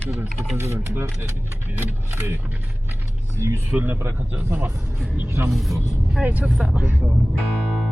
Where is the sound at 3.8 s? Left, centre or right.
Right.